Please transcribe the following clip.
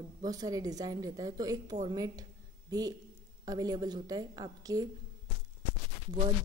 बहुत सारे डिज़ाइन रहता है, तो एक फॉर्मेट भी अवेलेबल होता है आपके वर्ड।